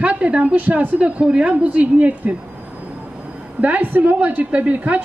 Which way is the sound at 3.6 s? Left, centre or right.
Right.